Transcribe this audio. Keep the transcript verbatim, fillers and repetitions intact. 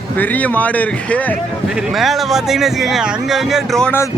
பெரிய மாடு இருக்கு. மேலே பார்த்தீங்கன்னு வச்சுக்கோங்க, அங்கங்கே ட்ரோனாக.